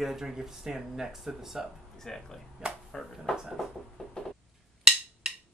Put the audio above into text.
Get a drink, you have to stand next to the sub. Exactly. Yeah, perfect. That makes sense.